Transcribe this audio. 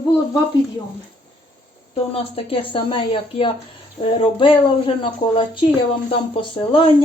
Було два підйоми. То у нас таке саме, як я робила вже на колачі, я вам дам посилання.